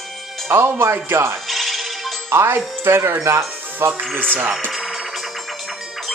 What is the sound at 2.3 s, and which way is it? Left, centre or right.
Speech, right.